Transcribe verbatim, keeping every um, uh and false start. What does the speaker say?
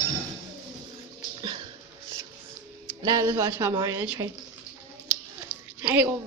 Now let's watch my Mario train. I ain't gonna.